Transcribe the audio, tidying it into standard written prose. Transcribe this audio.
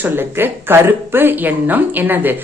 சொல்லுக்கு கருப்பு என்னும் என்னது?